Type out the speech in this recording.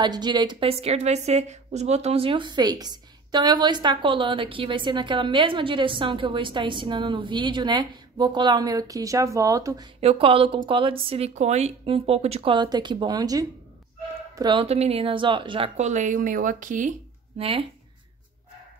De direito para esquerdo vai ser os botãozinhos fakes. Então, eu vou estar colando aqui, vai ser naquela mesma direção que eu vou estar ensinando no vídeo, né? Vou colar o meu aqui, já volto. Eu colo com cola de silicone, um pouco de cola Tekbond. Pronto, meninas, ó, já colei o meu aqui, né?